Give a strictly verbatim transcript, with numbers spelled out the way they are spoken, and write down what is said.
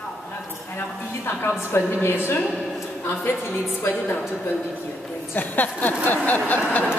Bravo. Alors, il est encore disponible, bien sûr. En fait, il est disponible dans toute bonne bibliothèque.